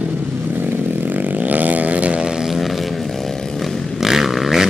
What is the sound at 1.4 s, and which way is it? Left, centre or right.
Vehicle, right.